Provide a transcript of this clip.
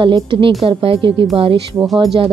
Collect नहीं कर पाए क्योंकि बारिश बहुत ज़्यादा।